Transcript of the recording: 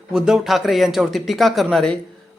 उद्धव ठाकरे यांच्यावरती टीका करणारे.